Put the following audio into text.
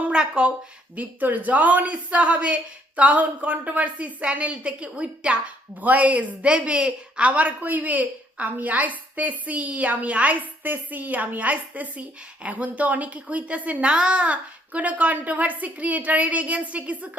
তোমরা কও, দীপ্তর যখন ইচ্ছা হবে তখন কন্ট্রোভার্সি চ্যানেল থেকে উইটটা ভয়েস দেবে, আবার কইবে আমি আসতেছি, আমি আসতেছি, আমি আসতেছি। এখন তো অনেকে কইতাছে না, কোনো কন্ট্রোভার্সি ক্রিয়েটারের এগেনস্টে কিছু।